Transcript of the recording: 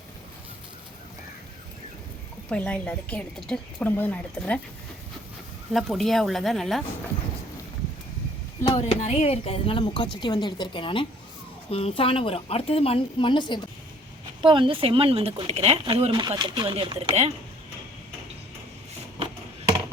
குப்பையெல்லாம் இல்லை, அதுக்கே எடுத்துகிட்டு போடும்போது நான் எடுத்துடுறேன். நல்லா பொடியாக உள்ளதாக நல்லா நல்லா ஒரு நிறையவே இருக்குது. அதனால முக்கால் சட்டி வந்து எடுத்திருக்கேன் நான். சாண உரம். அடுத்தது மண் சேர்த்து இப்போ வந்து செம்மண் வந்து கொட்டிக்கிறேன். அது ஒரு முக்கால் சட்டி வந்து எடுத்திருக்கேன்.